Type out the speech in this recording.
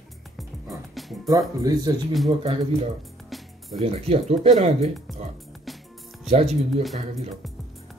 Ó, com o próprio laser já diminui a carga viral. Tá vendo aqui? Ó, tô operando, hein? Ó, já diminui a carga viral.